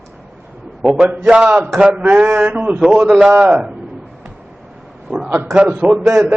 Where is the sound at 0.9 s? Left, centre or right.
Centre.